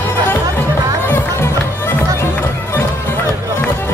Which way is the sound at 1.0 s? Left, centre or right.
Left.